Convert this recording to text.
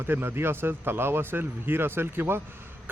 ते नदी असेल, तलाव असेल, विहीर असेल किंवा.